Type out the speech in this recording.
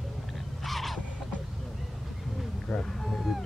ក្រាបរៀប។